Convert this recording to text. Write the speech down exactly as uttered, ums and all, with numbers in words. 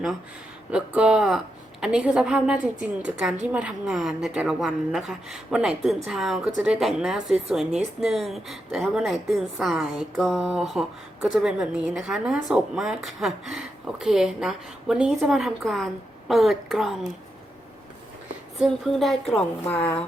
เนาะแล้วก็อันนี้คือสภาพหน้าจริงๆ กับการที่มาทำงานในแต่ละวันนะคะ วันไหนตื่นเช้าก็จะได้แต่งหน้าสวยๆนิดนึง แต่ถ้าวันไหนตื่นสายก็ ก็จะเป็นแบบนี้นะคะ หน้าสดมากค่ะ โอเคนะ วันนี้จะมาทำการเปิดกล่อง ซึ่งเพิ่งได้กล่องมา